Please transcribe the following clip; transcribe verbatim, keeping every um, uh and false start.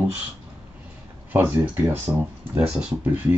Vamos fazer a criação dessa superfície.